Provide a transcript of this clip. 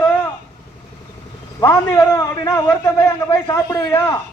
வாந்தி வரும் அப்படின்னா ஒருத்தன் போய் அங்க போய் சாப்பிடுவியா?